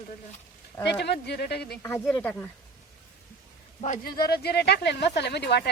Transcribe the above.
त्याच्यामध्ये जिरे टाकते. हा, जिरे टाक ना. भाजी जरा जिरे टाकले ना मसाल्यामध्ये वाटायला.